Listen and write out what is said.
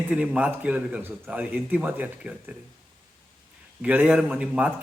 ನಿಮ್ಮ ಮಾತು ಕೇಳಬೇಕು ಅನ್ಸುತ್ತೆ, ಅದು ಹೆಂಡತಿ ಮಾತು ಎಷ್ಟು ಕೇಳ್ತೀರಿ? ಗೆಳೆಯರ ನಿಮ್ಮ ಮಾತು.